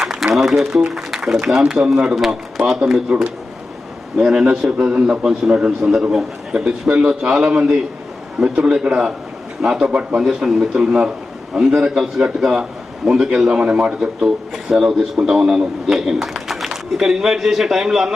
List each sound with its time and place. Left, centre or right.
0.3 s a man's voice: centre
2.1 s a man's voice: centre
4.2 s a man's voice: centre
9.9 s a man's voice: right
10.2 s a man's voice: centre
14.5 s a man's voice: centre